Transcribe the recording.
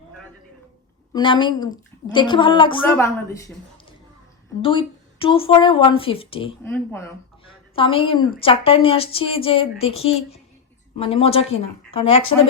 মানে আমি দেখে ভালো লাগছে। পুরো বাংলাদেশি। 2 2 for 150। অনেক ভালো। তো আমি চারটায় নিয়ে আসছি যে দেখি মানে মজা কিনা, কারণ একসাথে।